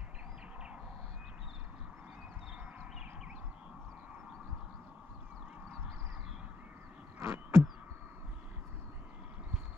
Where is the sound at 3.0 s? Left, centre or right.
Centre.